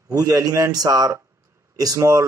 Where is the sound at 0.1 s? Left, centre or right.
Right.